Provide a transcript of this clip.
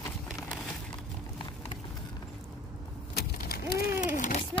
It smells